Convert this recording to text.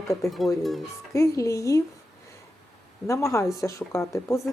Категорію скигліїв. Намагаюся шукати позитив.